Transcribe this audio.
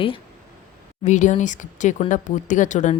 వీడియోని స్కిప్ చేయకుండా పూర్తిగా చూడండి.